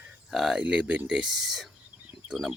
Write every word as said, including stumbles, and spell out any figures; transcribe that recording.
uh, eleven days. Ito na.